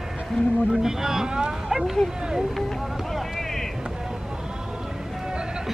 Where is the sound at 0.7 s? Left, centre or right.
Centre.